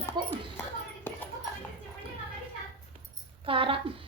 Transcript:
ಉಪ್ಪು, ಖಾರ.